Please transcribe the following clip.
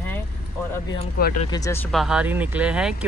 और अभी हम क्वार्टर के जस्ट बाहर ही निकले हैं।